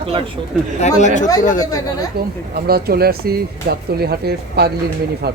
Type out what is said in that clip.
1,70,000 টাকা। আমরা চলে আসছি গাবতলী হাটের পাগলির মিনি ফার্ম।